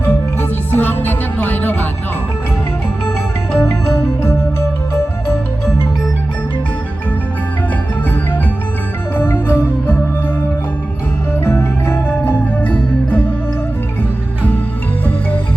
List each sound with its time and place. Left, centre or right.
0.7 s music: left
3.5 s music: left
9.1 s music: left
11.4 s music: left